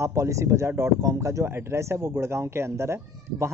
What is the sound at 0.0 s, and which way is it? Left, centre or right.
Speech, right.